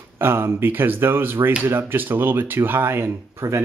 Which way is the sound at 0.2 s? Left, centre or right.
Right.